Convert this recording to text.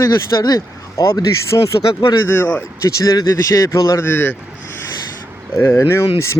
Gösterdi. Abi de şu son sokak var dedi. Keçileri dedi şey yapıyorlar dedi. Ne onun ismi?